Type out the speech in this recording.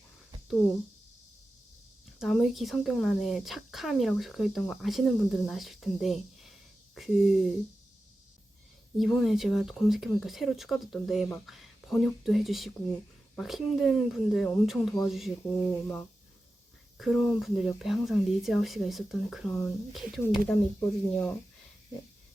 또 나무위키 성격란에 착함이라고 적혀있던 거 아시는 분들은 아실 텐데 이번에 제가 검색해보니까 새로 추가됐던데 막 번역도 해주시고 막 힘든 분들 엄청 도와주시고 막 그런 분들 옆에 항상 리즈아웃 씨가 있었다는 그런 개좋은 미담이 있거든요. 네.